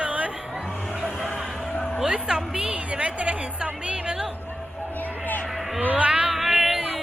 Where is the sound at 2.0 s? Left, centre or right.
Right.